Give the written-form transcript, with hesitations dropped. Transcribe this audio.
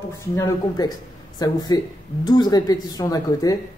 Pour finir le complexe. Ça vous fait 12 répétitions d'un côté.